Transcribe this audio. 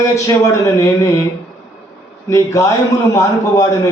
చేవాడను నేనే, నీ గాయములు మానుపవాడను.